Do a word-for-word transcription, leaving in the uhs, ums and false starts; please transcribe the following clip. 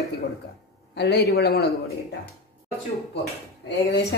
കൊടുക്കുക. നല്ല എരിവുള്ള മുളക് പൊടി കേട്ടോ. കുറച്ച് ഉപ്പ്, ഏകദേശം.